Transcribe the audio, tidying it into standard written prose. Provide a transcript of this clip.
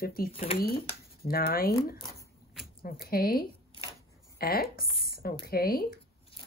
53, 9, okay, X, okay.